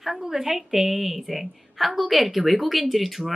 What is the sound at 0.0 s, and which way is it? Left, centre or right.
Speech, centre.